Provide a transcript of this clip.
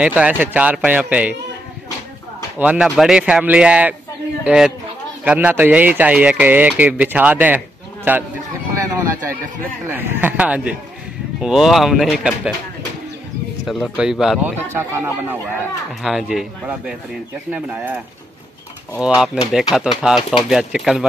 नहीं तो ऐसे चार पायों पे ही, वरना बड़ी फैमिली है, करना तो यही चाहिए कि एक ही बिछा दें। डिसिप्लिन होना चाहिए, डिसिप्लिन। हाँ जी, वो हम नहीं करते। चलो कोई बात नहीं। बहुत अच्छा खाना बना हुआ है। हाँ जी, बड़ा बेहतरीन। किसने बनाया है? वो आपने देखा तो था, सोबिया चिकन।